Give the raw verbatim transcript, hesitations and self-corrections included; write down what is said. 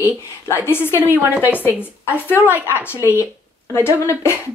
Like, this is going to be one of those things. I feel like actually, and I don't want to.